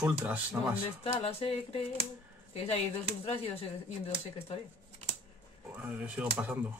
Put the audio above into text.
Ultras, nada más. ¿Dónde está la secret? Tienes ahí dos ultras y dos secrets todavía. Yo sigo pasando.